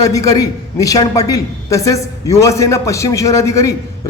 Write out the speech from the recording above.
अधिकारी निशांत पाटील तसेच युवासेना पश्चिम शहर अधिकारी.